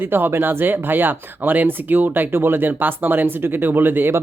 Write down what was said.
দিতে হবে না যে ভাইয়া আমার এমসিকিউটা একটু বলে দেন, 5 নাম্বার এমসিকিউ একটু বলে দিন, এভাবে।